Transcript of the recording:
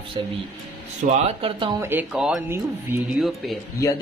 सभी स्वागत करता हूं एक और न्यू वीडियो पे। यदि।